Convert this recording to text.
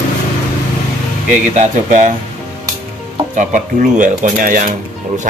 Oke, kita coba copot dulu elkonya yang rusak.